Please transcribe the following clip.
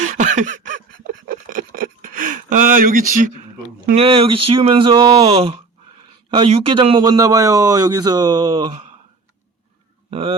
아, 여기 네, 여기 지우면서, 아, 육개장 먹었나봐요, 여기서. 아.